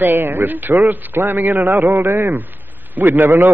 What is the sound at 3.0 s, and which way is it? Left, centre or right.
Speech, right.